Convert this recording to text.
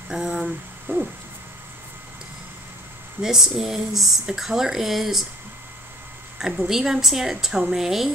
Ooh. This is, the color is, I believe I'm saying it, Tomei.